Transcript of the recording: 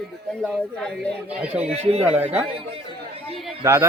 अच्छा, उशीर झालाय का दादा?